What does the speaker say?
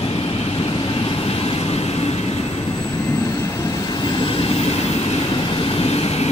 (no speech)